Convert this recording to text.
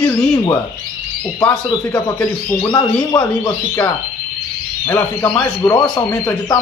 De língua. O pássaro fica com aquele fungo na língua, a língua fica mais grossa, aumenta de tamanho.